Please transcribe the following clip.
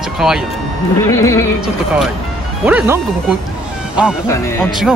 ちょっと可愛いよね。ちょっと可愛い。俺なんかここ、あ、違う。